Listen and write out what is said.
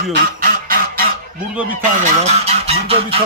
Diyoruz. Burada bir tane var. Burada bir tane.